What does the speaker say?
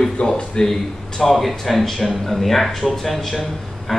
We've got the target tension and the actual tension,